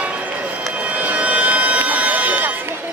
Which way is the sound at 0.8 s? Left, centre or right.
Right.